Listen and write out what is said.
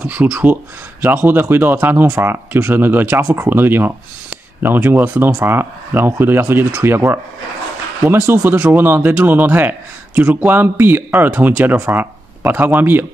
输出，然后再回到三通阀，就是那个加氟口那个地方，然后经过四通阀，然后回到压缩机的储液罐。我们收釜的时候呢，在这种状态就是关闭二通截止阀，把它关闭。